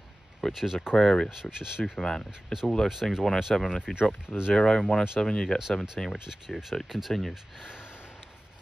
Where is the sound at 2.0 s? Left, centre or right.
Left.